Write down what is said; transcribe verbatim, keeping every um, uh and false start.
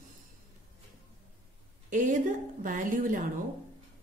ഏത് വാല്യൂവിലാണോ.